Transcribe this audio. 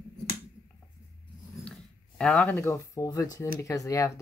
And I'm not going to go forward to them because they have